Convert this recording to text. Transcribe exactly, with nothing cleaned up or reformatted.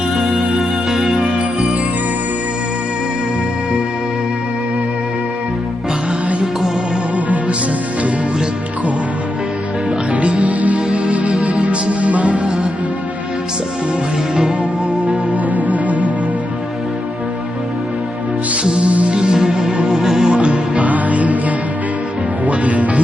Payo ko sa tulad ko, mahalin sino man sa buhay mo. Sundin mo ang payo niya, huwag.